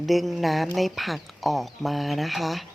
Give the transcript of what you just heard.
ดึงน้ำในผักออกมานะคะ